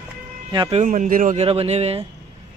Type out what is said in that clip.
यहाँ पे भी मंदिर वगैरह बने हुए हैं।